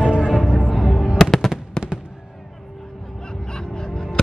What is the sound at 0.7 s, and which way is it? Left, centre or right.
Music, centre.